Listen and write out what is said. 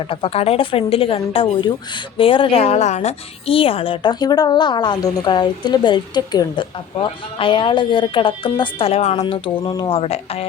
കേട്ടോ. അപ്പോൾ കടയുടെ ഫ്രണ്ടിൽ കണ്ട ഒരു വേറൊരാളാണ് ഈ ആൾ കേട്ടോ. ഇവിടെ ഉള്ള ആളാണെന്ന് തോന്നുന്നു. കഴുത്തിൽ ബെൽറ്റൊക്കെ ഉണ്ട്. അപ്പോൾ അയാൾ കയറി കിടക്കുന്ന സ്ഥലമാണെന്ന് തോന്നുന്നു അവിടെ.